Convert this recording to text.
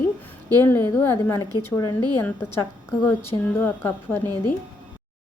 ఏం లేదు, అది మనకి చూడండి ఎంత చక్కగా వచ్చిందో ఆ కప్ అనేది.